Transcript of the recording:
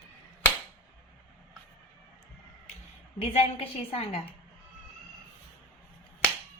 Design कशी सांगा.